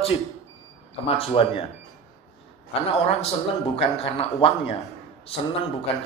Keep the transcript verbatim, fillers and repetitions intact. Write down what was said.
Melejit kemajuannya. Karena orang senang bukan karena uangnya, senang bukan.